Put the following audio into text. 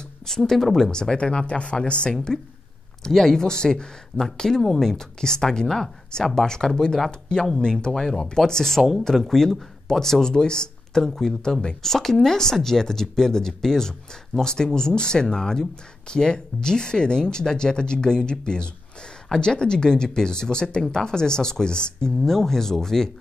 Isso não tem problema, você vai treinar até a falha sempre. E aí você, naquele momento que estagnar, você abaixa o carboidrato e aumenta o aeróbio. Pode ser só um, tranquilo, pode ser os dois, tranquilo também. Só que nessa dieta de perda de peso, nós temos um cenário que é diferente da dieta de ganho de peso. A dieta de ganho de peso, se você tentar fazer essas coisas e não resolver,